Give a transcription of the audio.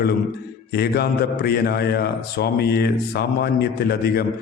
ഏകാന്തപ്രിയനായ സ്വാമിയെ സാമാന്യത്തിലധികം.